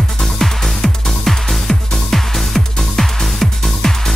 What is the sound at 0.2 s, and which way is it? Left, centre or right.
Music, centre.